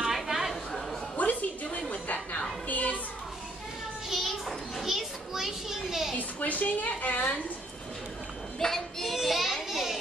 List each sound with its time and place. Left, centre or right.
0.0 s chatter: centre
1.1 s a sound: left
4.1 s children playing: centre
6.1 s a sound: left
8.5 s child singing: centre
9.0 s children playing: centre